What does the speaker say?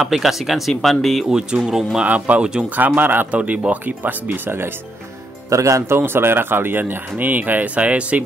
Aplikasikan, simpan di ujung rumah apa ujung kamar atau di bawah kipas bisa guys. Tergantung selera kalian ya. Nih kayak saya.